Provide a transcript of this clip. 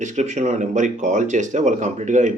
డిస్క్రిప్షన్లో నెంబర్కి కాల్ చేస్తే వాళ్ళు కంప్లీట్గా.